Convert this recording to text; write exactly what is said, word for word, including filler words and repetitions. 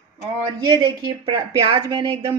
और ये देखिए प्याज मैंने एकदम।